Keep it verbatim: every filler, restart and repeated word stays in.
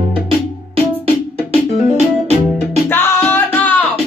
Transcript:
Turn up.